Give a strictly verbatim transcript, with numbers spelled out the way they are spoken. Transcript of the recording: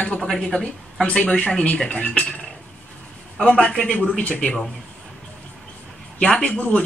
को पकड़ के कभी हम सही भविष्यवाणी नहीं कर पाएंगे। अब हम बात करते हैं गुरु की छठे भाव में। यहाँ पे गुरु हो।